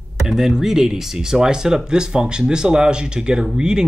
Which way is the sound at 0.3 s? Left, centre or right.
Centre.